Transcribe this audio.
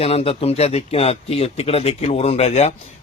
त्यानंतर तुमच्या देखील तिकडं देखील वरुण राजा.